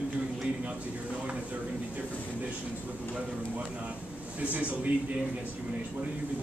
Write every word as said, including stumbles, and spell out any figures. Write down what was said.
Doing leading up to here, knowing that there are gonna be different conditions with the weather and whatnot? This is a league game against U N H. What have you been